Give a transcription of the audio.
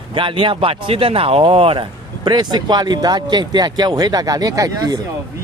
Galinha batida na hora. Preço e qualidade, quem tem aqui é o rei da galinha caipira. Assim, ó,